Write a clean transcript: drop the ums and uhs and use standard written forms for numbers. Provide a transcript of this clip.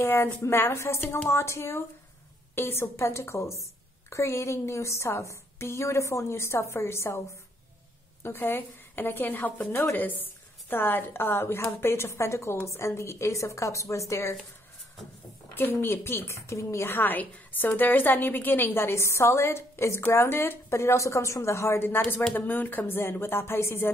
And manifesting a lot too. Ace of Pentacles, creating new stuff, beautiful new stuff for yourself. Okay? And I can't help but notice that we have a Page of Pentacles and the Ace of Cups was there giving me a peak, giving me a high. So there is that new beginning that is solid, is grounded, but it also comes from the heart, and that is where the moon comes in with that Pisces.